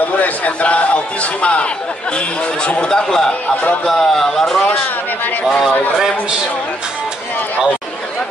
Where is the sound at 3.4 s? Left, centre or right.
Left.